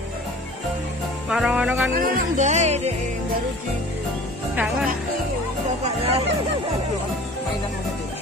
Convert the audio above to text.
Marang ngono kan Bae dek baru di Jangan. Bapak. Mainan.